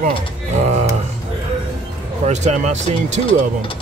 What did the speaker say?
First time I've seen two of them.